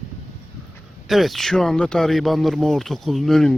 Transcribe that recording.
Evet, şu anda Tarihi Bandırma Ortaokulu'nun önünde.